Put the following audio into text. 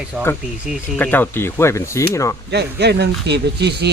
สองตีสี่สี่ ก็เจ้าตีข้วยเป็นสีเนาะ ยายหนึ่งตีไป44